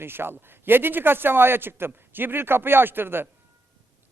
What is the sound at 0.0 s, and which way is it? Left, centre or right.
A man's voice, right.